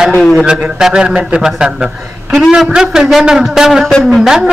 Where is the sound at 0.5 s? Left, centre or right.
Centre.